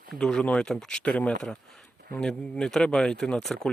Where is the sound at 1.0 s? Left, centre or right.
Left.